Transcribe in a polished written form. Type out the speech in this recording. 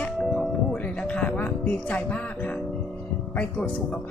ขอพูดเลยนะคะว่าดีใจมากค่ะ ไปตรวจสุขภาพ